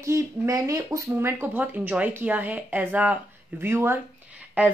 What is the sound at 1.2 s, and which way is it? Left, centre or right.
A woman's voice, right.